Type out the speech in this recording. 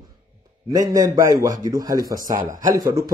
Nañ leen bàyyi wax ji, du Halifa Sallah. Halifa du.